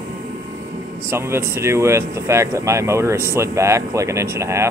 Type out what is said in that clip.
Some of it's to do with the fact that my motor has slid back like an inch and a half.